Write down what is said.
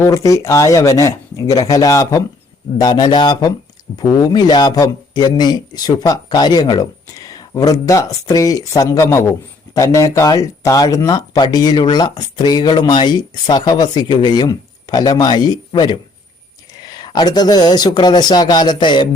പൂർത്തി ആയവന് ഗ്രഹലാഭം, ധനലാഭം, ഭൂമിലാഭം എന്നീ ശുഭകാര്യങ്ങളും വൃദ്ധ സ്ത്രീ സംഗമവും തന്നേക്കാൾ താഴ്ന്ന പടിയിലുള്ള സ്ത്രീകളുമായി സഹവസിക്കുകയും ഫലമായി വരും. അടുത്തത് ശുക്രദശാകാലത്തെ.